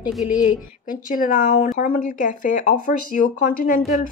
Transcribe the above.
के लिए you can chill around. Coromandel Cafe offers you continental.